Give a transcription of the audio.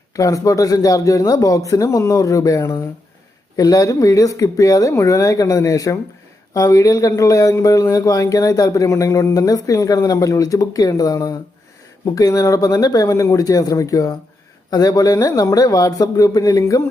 Transportation charge വരുന്നത് ബോക്സിന് 300 രൂപയാണ്. എല്ലാവരും വീഡിയോ സ്കിപ്പ് ചെയ്യാതെ മുഴുവനായി കണ്ടതിന് ശേഷം ആ വീഡിയോയിൽ കണ്ടുള്ള ഏതെങ്കിലും ബേഡുകൾ നിങ്ങൾക്ക് വാങ്ങിക്കാനായി താല്പര്യമുണ്ടെങ്കിൽ ഉടൻ തന്നെ സ്ക്രീനിൽ കാണുന്ന നമ്പറിൽ വിളിച്ച് ബുക്ക് ചെയ്യേണ്ടതാണ്. ബുക്ക് ചെയ്യുന്നതിനോടൊപ്പം തന്നെ പേയ്മെൻറ്റും കൂടി ചെയ്യാൻ ശ്രമിക്കുക. അതേപോലെ തന്നെ നമ്മുടെ വാട്സപ്പ് ഗ്രൂപ്പിന്റെ ലിങ്കും.